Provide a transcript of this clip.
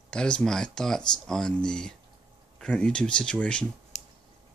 That is my thoughts on the current YouTube situation.